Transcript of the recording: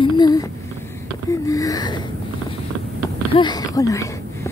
Na, na. Ah, ako Lord.